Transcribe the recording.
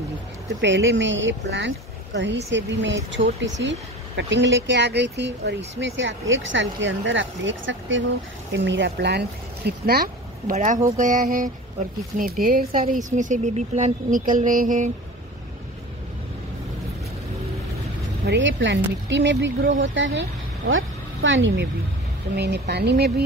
तो पहले मैं ये प्लांट कहीं से भी मैं एक छोटी सी कटिंग लेके आ गई थी और इसमें से आप एक साल के अंदर आप देख सकते हो कि मेरा प्लांट कितना बड़ा हो गया है और कितने ढेर सारे इसमें से बेबी प्लांट निकल रहे हैं। और ये प्लांट मिट्टी में भी ग्रो होता है और पानी में भी। तो मैंने पानी में भी।